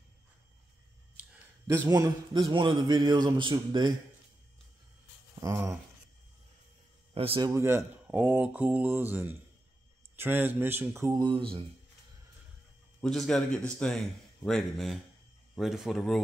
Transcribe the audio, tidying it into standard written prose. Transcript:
This one of the videos I'm gonna shoot today. Like I said, we got oil coolers and transmission coolers, and we just got to get this thing ready, man. Ready for the road.